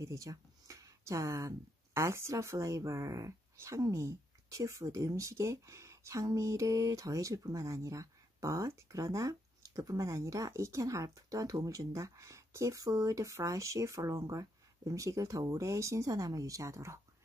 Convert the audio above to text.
되죠. 자, extra flavor, 향미, to food, 음식에 향미를 더해줄 뿐만 아니라, but, 그러나 그뿐만 아니라 it can help, 또한 도움을 준다. Keep food fresh for longer, 음식을 더 오래 신선함을 유지하도록.